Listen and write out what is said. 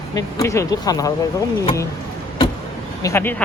ไม่เชิงทุกคันนะครับก็มีคันที่